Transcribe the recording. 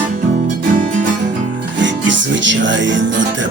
І, звичайно,